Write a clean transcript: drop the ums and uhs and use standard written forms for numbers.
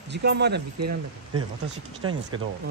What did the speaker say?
時間まだ未定なんだけど。私聞きたいんですけど、